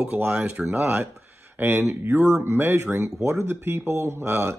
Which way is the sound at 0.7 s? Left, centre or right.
Right.